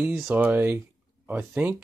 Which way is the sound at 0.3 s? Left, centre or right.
Right.